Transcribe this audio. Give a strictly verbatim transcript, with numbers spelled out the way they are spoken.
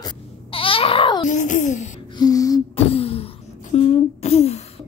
Ow!